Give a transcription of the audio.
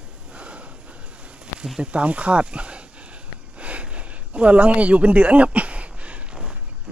เป็นไปตามคาด ว่ารังนี่อยู่เป็นเดือนครับ